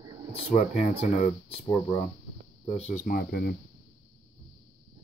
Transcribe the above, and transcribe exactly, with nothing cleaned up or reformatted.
Sweatpants and a sport bra. That's just my opinion.